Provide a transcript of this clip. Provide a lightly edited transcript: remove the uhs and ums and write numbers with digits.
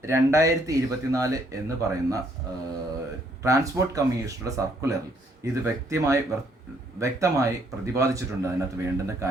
2024 എന്ന് പറയുന്ന ട്രാൻസ്പോർട്ട് കമ്മീഷണറുടെ സർക്കുലറിൽ ഇത് വ്യക്തമായി പ്രതിപാദിച്ചിട്ടുണ്ട്. അതിനകത്ത് വേണ്ടുന്ന.